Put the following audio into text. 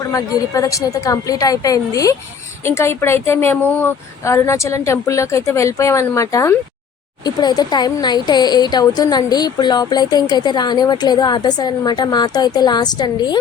ఇప్పుడు మా గిరి ప్రదక్షిణ అయితే కంప్లీట్ అయిపోయింది. ఇంకా ఇప్పుడైతే మేము అరుణాచలం టెంపుల్లోకి అయితే వెళ్ళిపోయామన్నమాట. ఇప్పుడైతే టైం నైట్ 8 అవుతుందండి. ఇప్పుడు లోపలైతే ఇంకైతే రానివ్వట్లేదు, ఆపేశారనమాట. మాతో అయితే లాస్ట్ అండి.